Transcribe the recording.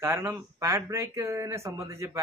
കാരണം പാഡ് ബ്രേക്കിനെ സംബന്ധിച്ച്.